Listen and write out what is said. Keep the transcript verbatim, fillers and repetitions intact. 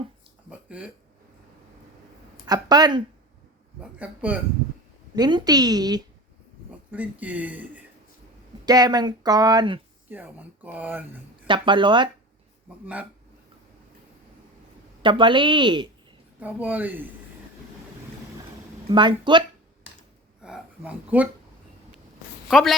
บักอึ แอปเปิ้ล บักแอปเปิ้ล ลิ้นจี่ บักลิ้นจี่ แก้วมังกร แก้วมังกร สับปะรด บักนัด สตรอเบอรี่ สตรอเบอรี่ มังคุด อะมังคุด ครบแล้ว